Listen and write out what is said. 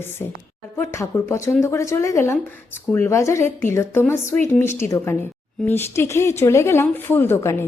এসছে। তারপর ঠাকুর পছন্দ করে চলে গেলাম স্কুল বাজারে তিলোত্তমা সুইট মিষ্টি দোকানে। মিষ্টি খেয়ে চলে গেলাম ফুল দোকানে।